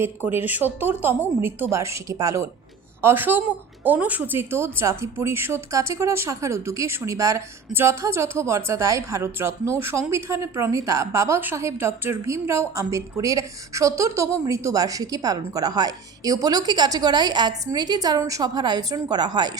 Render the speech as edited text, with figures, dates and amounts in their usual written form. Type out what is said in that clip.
আম্বেদকরের 70তম মৃত্যুবার্ষিকী পালন। অসম অনুসূচিত জাতি পরিষদ কাটিগড়া শাখার উদ্যোগে শনিবার যথাযথ মর্যাদায় ভারতরত্ন সংবিধান প্রণেতা বাবা সাহেব ডক্টর ভীমরাও আম্বেদকরের 70তম মৃত্যুবার্ষিকী পালন করা হয়। এ উপলক্ষে কাটিগড়ায় এক স্মৃতিচারণ সভার আয়োজন করা হয়।